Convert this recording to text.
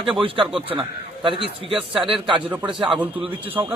বহিষ্কার করছে না, তাহলে কি স্পিকার স্যারের কাজের উপরে সে আগুন তুলে দিচ্ছে সরকার?